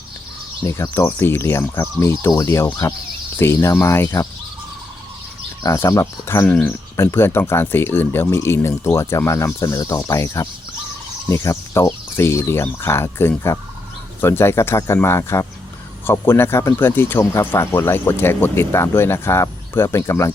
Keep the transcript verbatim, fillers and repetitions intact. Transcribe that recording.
นี่ครับโต๊ะสี่เหลี่ยมครับมีตัวเดียวครับ สีเนื้อไม้ครับ สำหรับท่านเพื่อนๆต้องการสีอื่นเดี๋ยวมีอีกหนึ่งตัวจะมานำเสนอต่อไปครับ นี่ครับโต๊ะสี่เหลี่ยมขากึ่งครับ สนใจก็ทักกันมาครับ ขอบคุณนะครับเพื่อนๆที่ชมครับฝากกดไลค์กดแชร์กดติดตามด้วยนะครับ เพื่อเป็นกำลัง